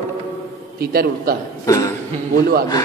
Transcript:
तीतर उड़ता है। हाँ। बोलो आगे।